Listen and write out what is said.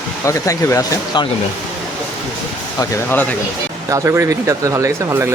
Okay, thank you ভাই, আসেন। সালাম আলাইকুম ভাই। ওকে ভাই, ভালো থাকবেন। তো আশা করি ভিডিওটা আপনাদের ভালো লেগেছে। ভালো লাগলে।